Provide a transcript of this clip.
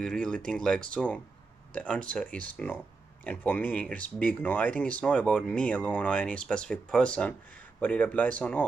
We really think like so? The answer is no. And for me, it's big no. I think it's not about me alone or any specific person, but it applies on all.